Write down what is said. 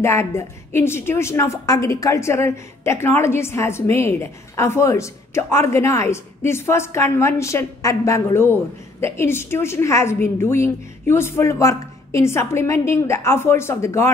That the Institution of Agricultural Technologies has made efforts to organize this first convention at Bangalore. The institution has been doing useful work in supplementing the efforts of the